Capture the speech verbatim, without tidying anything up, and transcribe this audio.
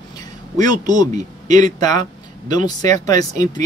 O YouTube, ele tá dando certas, entre